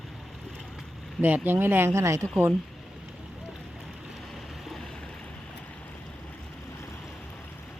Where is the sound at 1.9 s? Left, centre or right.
Right.